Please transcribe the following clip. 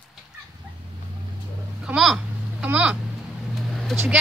Come on. Come on. What you got?